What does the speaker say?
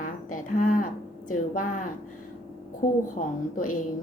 แต่ถ้าเจอว่า คู่ของตัวเอง